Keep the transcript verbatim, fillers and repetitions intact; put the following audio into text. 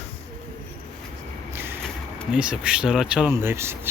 Neyse kuşları açalım da hepsi.